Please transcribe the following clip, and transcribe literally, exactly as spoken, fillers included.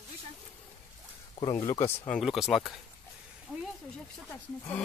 Kur angliukas? Angliukas lak. O Jėzau, žiūrėk šitas.